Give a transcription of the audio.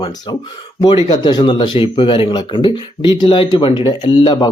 മനസ്സിലാവും. ബോഡിക്ക് അത്യാവശ്യം നല്ല ഷേപ്പ് കാര്യങ്ങളൊക്കെ ഉണ്ട്. ഡീറ്റെയിൽ ആയിട്ട് വണ്ടിയുടെ എല്ലാ ഭാഗവും.